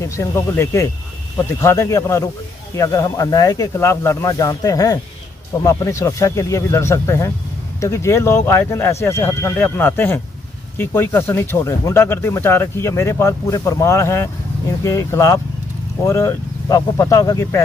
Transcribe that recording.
शिवसैनिकों को लेके और दिखा देंगे अपना रुख कि अगर हम अन्याय के खिलाफ लड़ना जानते हैं तो हम अपनी सुरक्षा के लिए भी लड़ सकते हैं। क्योंकि ये लोग आए दिन ऐसे ऐसे हथकंडे अपनाते हैं कि कोई कसर नहीं छोड़ रहे, गुंडागर्दी मचा रखी है। मेरे पास पूरे प्रमाण हैं इनके खिलाफ और आपको पता होगा कि।